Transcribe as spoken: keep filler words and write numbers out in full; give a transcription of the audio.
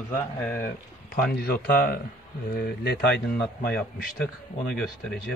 E, pandizota e, led aydınlatma yapmıştık. Onu göstereceğim.